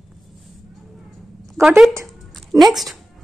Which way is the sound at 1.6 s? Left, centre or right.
Right.